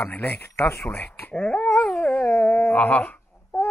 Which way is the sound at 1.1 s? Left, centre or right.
Left.